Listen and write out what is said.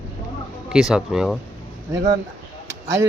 কি চাও তুমি এখন? এখন।